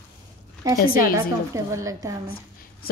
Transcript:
ऐसे ज़्यादा कंफर्टेबल लगता है हमें।